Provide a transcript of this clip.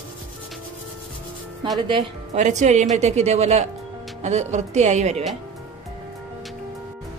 എന്നാലിതേ ഉരച്ച് കഴിയുമ്പോഴത്തേക്ക് ഇതേപോലെ അത് വൃത്തിയായി വരുവേ.